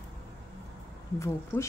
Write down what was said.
Vou puxar.